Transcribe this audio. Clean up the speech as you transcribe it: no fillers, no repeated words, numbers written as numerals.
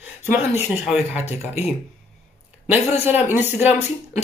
ስማዕ ነሽነሽ ሓወይ ክሓተካ፣ ናይ ፍረ ሰላም ኢንስታግራም ሲ።